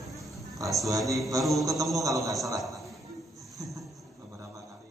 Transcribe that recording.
Pak Suhadi baru ketemu kalau nggak salah. Beberapa kali.